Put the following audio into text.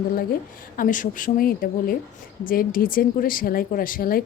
লাগে। আমি সবসময় এটা বলি যে ডিজাইন করে সেলাই করা, সেলাই।